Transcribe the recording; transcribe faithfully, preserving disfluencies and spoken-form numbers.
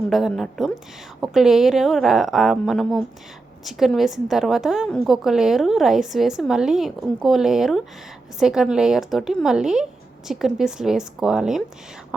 ఉండదు అన్నట్టు. ఒక లేయరు మనము చికెన్ వేసిన తర్వాత ఇంకొక లేయరు రైస్ వేసి మళ్ళీ ఇంకో layer second layer తోటి మళ్ళీ చికెన్ పీసులు వేసుకోవాలి.